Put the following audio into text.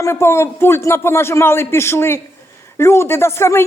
Пульт на понажимали, пішли. Люди, да схаменіться.